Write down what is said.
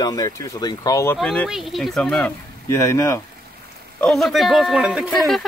Down there too, so they can crawl up in it and come out. Wait, he just went in. Yeah, I know. Oh, look, they both went in the cave.